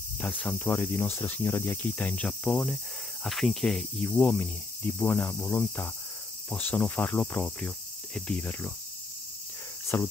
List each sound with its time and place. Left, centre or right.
0.2 s speech: left
0.7 s cricket: left
2.4 s speech: centre
3.3 s speech: centre
4.0 s cricket: left
6.5 s speech: left
9.9 s cricket: left